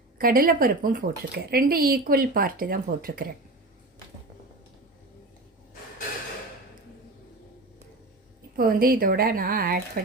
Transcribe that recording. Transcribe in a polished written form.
கடலைப்பருப்பும் போட்டிருக்கேன். ரெண்டு equal part தான் போட்டிருக்கிறேன். இப்போ வந்து இதோட நான் ஆட்